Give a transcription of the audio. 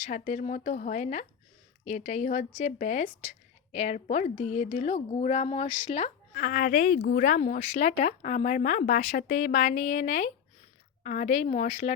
হাতের মতো হয় না, এটাই হচ্ছে বেস্ট। এরপর দিয়ে দিল গুঁড়া মশলা। আর এই গুঁড়া মশলাটা আমার মা বাসাতেই বানিয়ে নেয়। আর এই মশলা।